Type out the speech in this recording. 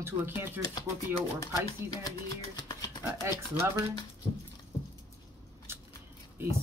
To a Cancer, Scorpio, or Pisces energy here. An ex-lover. A